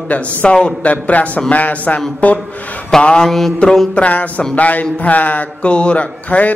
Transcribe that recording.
តសូត្រដែលព្រះសម្មាសម្ពុទ្ធព្រះអង្គទ្រង់ត្រាសម្ដែងថា គោរខេ។